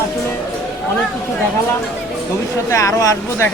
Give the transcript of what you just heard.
আসলে অনেক কিছু দেখালাম, ভবিষ্যতে আরও আসবো। দেখা।